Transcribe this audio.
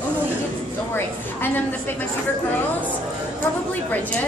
Oh no, you didn't. Don't worry. And then my favorite girls, probably Bridget.